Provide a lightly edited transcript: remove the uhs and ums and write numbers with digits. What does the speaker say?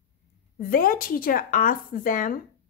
Their teacher asked them.